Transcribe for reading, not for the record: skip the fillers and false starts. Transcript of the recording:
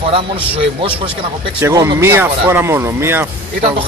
Φορά μόνο στη ζωή μου, όσες φορές και να έχω παίξει. Και εγώ μία φορά μόνο. Ήταν το